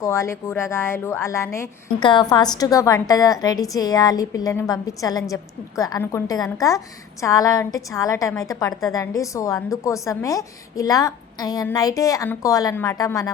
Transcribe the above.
కూరగాయలు, అలానే ఇంకా ఫాస్ట్గా వంట రెడీ చేయాలి, పిల్లల్ని పంపించాలని అనుకుంటే కనుక చాలా అంటే చాలా టైం అయితే పడుతుందండి. సో అందుకోసమే ఇలా నైటే అనుకోవాలన్నమాట మనం.